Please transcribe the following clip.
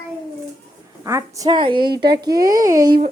আচ্ছা, এইটাকে এই।